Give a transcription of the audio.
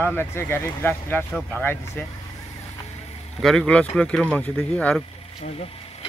মারছে, গাড়ি glass glass সব ভাঙাই দিছে। গাড়ি গ্লাসগুলো কিরম ভাঙছে দেখি আর।